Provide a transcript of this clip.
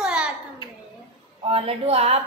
और लड्डू आप।